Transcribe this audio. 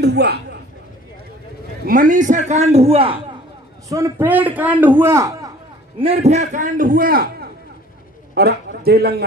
हुआ, मनीषा कांड हुआ, सोनपेड़ कांड हुआ, निर्भया कांड हुआ और तेलंगाना।